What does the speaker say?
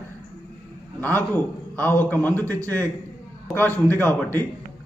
నాకు ఆ ఒక్క మందు తెచ్చే అవకాశం ఉంది కాబట్టి.